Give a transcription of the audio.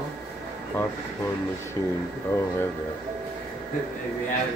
Popcorn machine. I don't have that. We have.